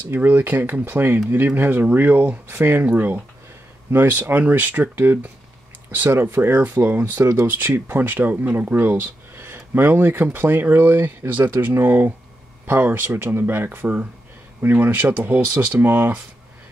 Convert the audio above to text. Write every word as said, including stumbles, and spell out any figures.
You really can't complain. It even has a real fan grill. Nice unrestricted setup for airflow instead of those cheap punched out metal grills. My only complaint really is that there's no power switch on the back for when you want to shut the whole system off.